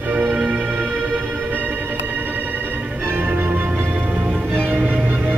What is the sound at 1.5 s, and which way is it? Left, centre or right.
Music, right.